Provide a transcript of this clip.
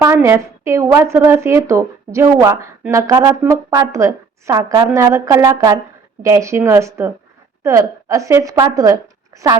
पाहण्यास तेव्हाच रस येतो जेव्हा नकारात्मक पात्र साकारणारं कलाकार डॅशिंग असतं. तर असेच पात्र.